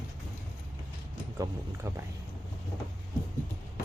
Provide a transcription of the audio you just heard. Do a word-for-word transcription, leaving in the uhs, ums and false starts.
ก็หมุนเข้าไป